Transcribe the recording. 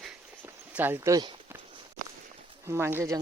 चालतोय. मागे.